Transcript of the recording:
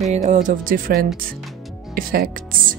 Create a lot of different effects.